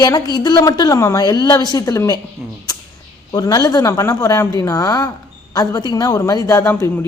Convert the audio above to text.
எனக்கு இதில் மட்டும் இல்லை மாமா, எல்லா விஷயத்துலுமே ஒரு நல்லது நான் பண்ண போகிறேன் அப்படின்னா அது பார்த்தீங்கன்னா ஒரு மாதிரி இதாக தான் போய் முடியும்.